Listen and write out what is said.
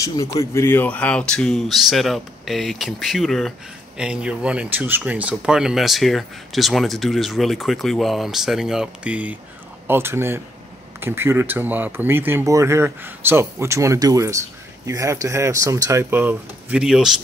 Shooting a quick video how to set up a computer and you're running two screens. So pardon the mess here, just wanted to do this really quickly while I'm setting up the alternate computer to my Promethean board here. So what you want to do is you have to have some type of video.